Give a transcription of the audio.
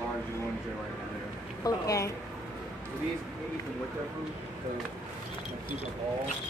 Large ones are right down there. Okay. So these, they eat them with their food, so like keep a ball.